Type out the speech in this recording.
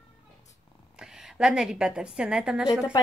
Ладно, ребята, все, на этом наш влог.